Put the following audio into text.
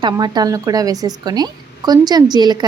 టమాటాలను కూడా వేసేసుకొని కొంచెం జీలకర్ర.